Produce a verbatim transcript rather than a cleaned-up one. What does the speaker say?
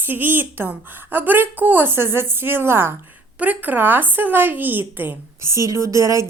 Цвітом абрикоса зацвіла, прикрасила віти. Всі люди радіють.